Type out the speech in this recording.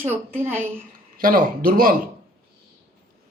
শক্তি নাই। কেন, দুর্বল?